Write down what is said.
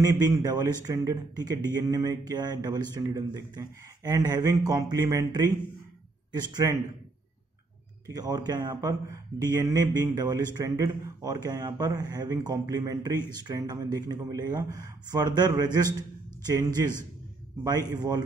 Being double stranded, ठीक है, DNA में क्या है, डबल स्ट्रैंडेड हम देखते हैं, and having complementary strand, ठीक है, और क्या यहाँ पर DNA being double stranded और क्या यहाँ पर having complementary strand हमें देखने को मिलेगा। Further resist changes by evolving.